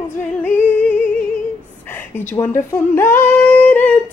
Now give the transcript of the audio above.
Release each wonderful night.